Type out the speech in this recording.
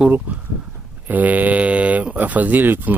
Wafadhili.